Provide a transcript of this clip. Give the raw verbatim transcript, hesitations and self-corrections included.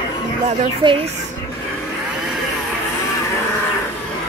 Leatherface.